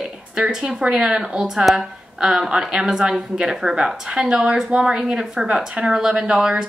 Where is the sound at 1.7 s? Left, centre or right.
Centre.